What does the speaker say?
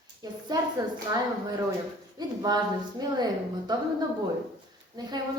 Я серцем славив героєм, відважним, сміливим, готовим до бою. Нехай воно.